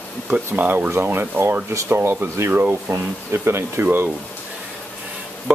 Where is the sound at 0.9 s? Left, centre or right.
Right.